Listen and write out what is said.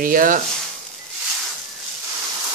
Area.